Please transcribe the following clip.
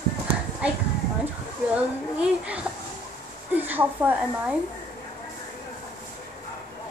I can't really. How far am I?